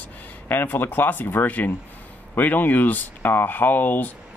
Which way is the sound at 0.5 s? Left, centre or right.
Left.